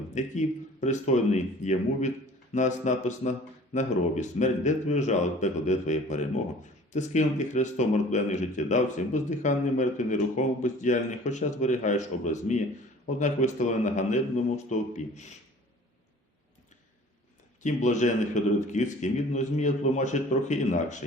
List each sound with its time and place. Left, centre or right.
0.1 s speech: left
17.6 s a man's voice: left